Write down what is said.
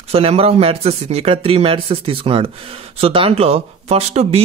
So number of matrices ఇక్కడ 3 matrices తీసుకున్నాడు. So దాంట్లో ఫస్ట్ బి.